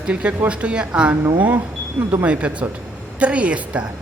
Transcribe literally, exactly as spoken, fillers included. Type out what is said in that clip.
Скільки коштує? А ну, ну думаю, п'ятсот. триста.